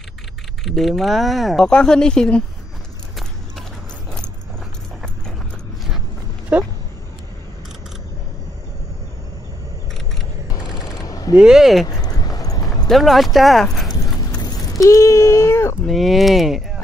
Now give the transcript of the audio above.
ดีมากขอกว้างขึ้นอีกทีนึง ดี เรียบร้อยจ้า นี่